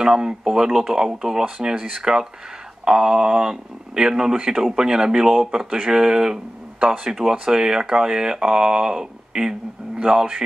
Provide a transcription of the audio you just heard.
Nám povedlo to auto vlastně získat a jednoduchý to úplně nebylo, protože ta situace je, jaká je, a i další.